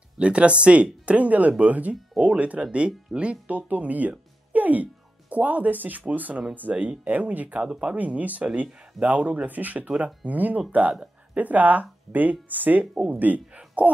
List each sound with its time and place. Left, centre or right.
0.2 s speech: right
4.1 s music: right
5.3 s speech: right
13.6 s a sound: right